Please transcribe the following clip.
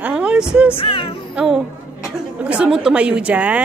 Oh, sus. Oh. Gusto mo tumayo dyan?